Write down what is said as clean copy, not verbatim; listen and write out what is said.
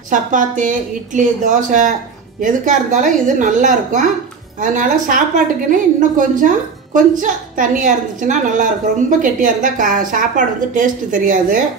சப்பாத்தி, இட்லி, தோசை எதுக்காக இருந்தாலும் இது நல்லாயிருக்கும். அதனால் சாப்பாட்டுக்குன்னு இன்னும் கொஞ்சம் கொஞ்சம் தண்ணியாக இருந்துச்சுன்னா நல்லாயிருக்கும். ரொம்ப கெட்டியாக இருந்தால் சாப்பாடு வந்து டேஸ்ட்டு தெரியாது.